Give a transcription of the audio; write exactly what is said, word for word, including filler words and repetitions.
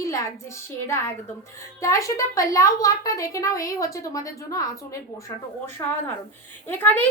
লাগছে, সেরা একদম। তার সাথে পাল্লাউ ওয়ার্কটা দেখে নাও। এই হচ্ছে তোমাদের জন্য আঁচলের পোর্শনটা, অসাধারণ। এখানেই।